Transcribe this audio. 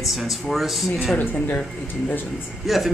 Sense for us. I mean, you started Tinder 18 Visions. Yeah, if it